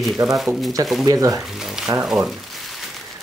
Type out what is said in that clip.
Thì các bác cũng chắc cũng biết rồi, nó khá là ổn.